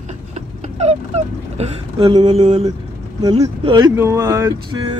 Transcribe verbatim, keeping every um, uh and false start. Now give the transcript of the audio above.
Dale, dale, dale. Dale. Ay, no manches.